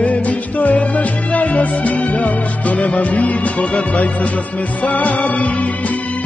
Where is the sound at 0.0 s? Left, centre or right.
Left.